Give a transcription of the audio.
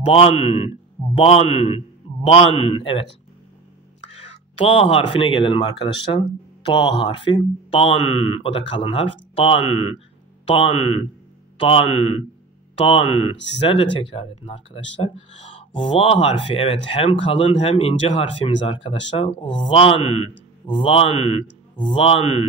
Ban, ban, ban. Evet. Ta harfine gelelim arkadaşlar. Ta harfi. Tan. O da kalın harf. Tan, tan, tan, tan. Sizler de tekrar edin arkadaşlar. Va harfi. Evet, hem kalın hem ince harfimiz arkadaşlar. Van, van, van.